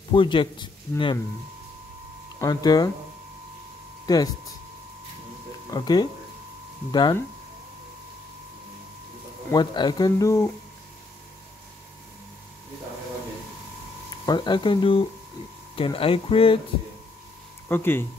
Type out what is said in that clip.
Project name, enter test. Okay, done. What I can do, can I create? Okay.